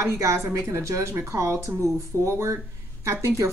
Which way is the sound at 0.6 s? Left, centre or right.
Right.